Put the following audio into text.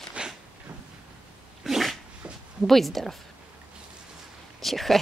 Будь здоров. Чихай.